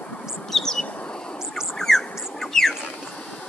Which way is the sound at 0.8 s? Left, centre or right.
Left.